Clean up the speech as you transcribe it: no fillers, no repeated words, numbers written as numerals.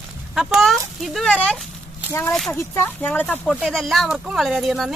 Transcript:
അപ്പോ ഇതുവരെ ഞങ്ങളെ സഹിച്ച, ഞങ്ങളെ സപ്പോർട്ട് ചെയ്ത എല്ലാവർക്കും വളരെയധികം നന്ദി.